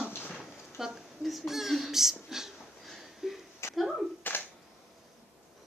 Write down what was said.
Bak. Bismillah. Tamam mı?